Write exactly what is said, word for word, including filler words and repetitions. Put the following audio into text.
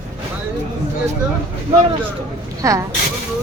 বড় মাছটা। হ্যাঁ।